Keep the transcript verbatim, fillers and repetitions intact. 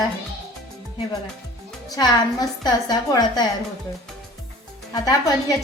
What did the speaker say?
आहे. हे बघा, छान मस्त असा गोळा तयार होतोय. आता आपण.